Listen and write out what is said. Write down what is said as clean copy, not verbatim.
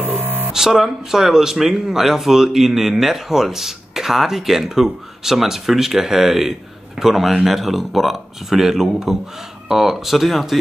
Sådan, så har jeg været i sminken, og jeg har fået en natholds cardigan på, som man selvfølgelig skal have på, når man er i natholdet, hvor der selvfølgelig er et logo på. Og så det her, det